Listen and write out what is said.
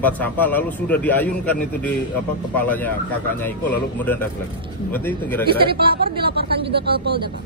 Tempat sampah lalu sudah diayunkan itu di kepalanya kakaknya Iko, lalu kemudian refleks. Seperti itu kira-kira. Istri pelapor dilaporkan juga ke Polda, Pak?